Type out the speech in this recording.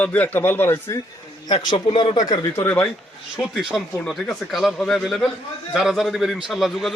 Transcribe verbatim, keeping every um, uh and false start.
দিয়ে একটা মাল বানাইছি একশো পনেরো টাকার ভিতরে ভাই, সুতি সম্পূর্ণ, ঠিক আছে? কালার হবে অ্যাভেলেবেল, যারা যারা দিবেন ইনশাল্লাহ যোগাযোগ।